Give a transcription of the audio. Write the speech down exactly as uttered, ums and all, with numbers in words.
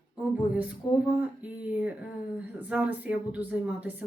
Обов'язково. І е, зараз я буду займатися.